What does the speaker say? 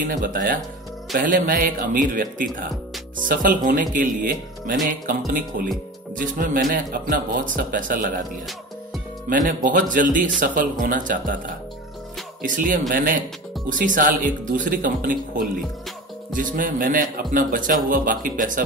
ने बताया, पहले मैं एक अमीर व्यक्ति था। सफल होने के लिए मैंने एक कंपनी खोली जिसमें मैंने अपना बहुत सा पैसा लगा दिया। मैंने बहुत जल्दी सफल होना चाहता था, इसलिए मैंने उसी साल एक दूसरी कंपनी खोल ली जिसमें मैंने अपना बचा हुआ बाकी पैसा।